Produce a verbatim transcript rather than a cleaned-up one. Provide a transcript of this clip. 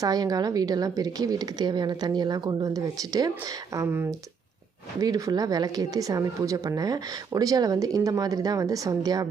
சாயங்காலம் வீடெல்லாம் பெருக்கி வீட்டுக்கு தேவையான தண்ணியெல்லாம் கொண்டு வந்து வச்சுட்டு வீடு ஃபுல்லாக விளக்கேற்றி சாமி பூஜை பண்ணேன். ஒடிஷாவில் வந்து இந்த மாதிரி தான் வந்து சந்தியா.